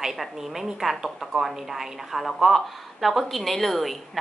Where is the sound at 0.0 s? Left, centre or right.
Centre.